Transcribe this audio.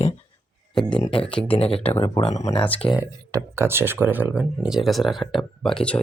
একদিন এক একদিন এক একটা করে পোড়ানো, মানে আজকে একটা কাজ শেষ করে ফেলবেন, নিজের কাছে রাখারটা বাকি 6।